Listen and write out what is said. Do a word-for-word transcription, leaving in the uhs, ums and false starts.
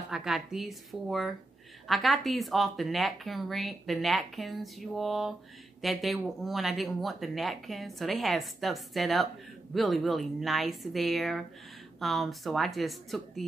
I got these four. I got these off the napkin ring, the napkins, you all, that they were on. I didn't want the napkins, so they have stuff set up really, really nice there. Um, so I just took these.